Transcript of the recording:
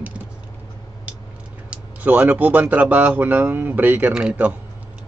So ano po bang trabaho ng breaker na ito?